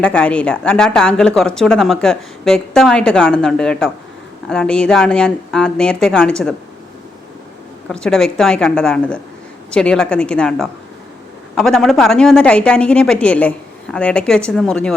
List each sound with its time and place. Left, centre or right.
0.0 s speech: centre
7.9 s speech: centre